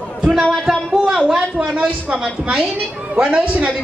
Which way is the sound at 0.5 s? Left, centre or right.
Centre.